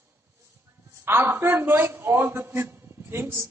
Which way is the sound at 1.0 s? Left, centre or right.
Right.